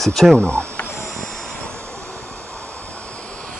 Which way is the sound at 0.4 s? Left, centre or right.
Right.